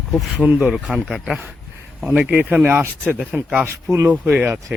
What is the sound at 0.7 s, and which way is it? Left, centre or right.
Speech, centre.